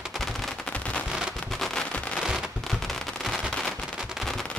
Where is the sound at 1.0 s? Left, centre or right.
Centre.